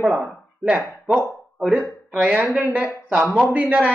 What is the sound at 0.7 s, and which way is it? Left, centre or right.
Speech, centre.